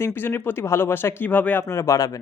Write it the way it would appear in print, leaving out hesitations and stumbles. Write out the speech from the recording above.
পিজনের প্রতি ভালোবাসা কিভাবে আপনারা বাড়াবেন?